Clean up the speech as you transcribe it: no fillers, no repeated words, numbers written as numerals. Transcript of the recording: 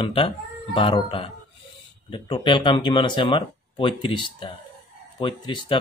12টা। টোটেল কাম কিমান আছে আমাৰ? 35টা। 35টা।